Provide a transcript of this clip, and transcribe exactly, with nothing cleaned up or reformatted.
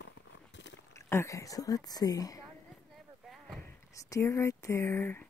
Okay, so let's see. There's deer right there.